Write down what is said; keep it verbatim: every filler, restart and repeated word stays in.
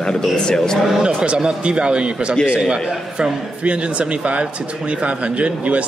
How to build a sales funnel. No, of course, I'm not devaluing your course. I'm just saying Yeah, yeah, about yeah. from three hundred seventy-five to twenty-five hundred U S.